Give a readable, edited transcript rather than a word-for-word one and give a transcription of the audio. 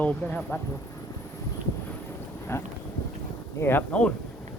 มด้วยนะครับวัดดู นะ นี่ครับนู่น